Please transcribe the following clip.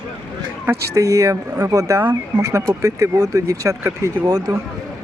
Бачите, є вода, можна попити воду, дівчатка п'ють воду.